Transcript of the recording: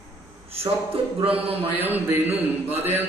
Sapta Brahmamayam Venum Vadayan.